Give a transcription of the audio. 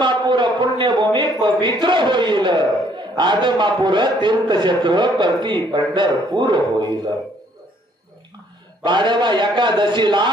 आदमापूर पुण्यभूमी पवित्र होईल, आदमापूर तीर्थक्षेत्र परती पंढरपूर होईल. पाडवा एकादशीला.